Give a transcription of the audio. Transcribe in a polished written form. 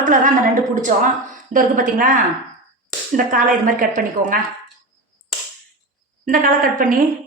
தான் அந்த நண்டு பிடிச்சோம். இந்த இருக்குது பார்த்தீங்களா, இந்த காலை இது மாதிரி கட் பண்ணிக்கோங்க. இந்த காலை கட் பண்ணி.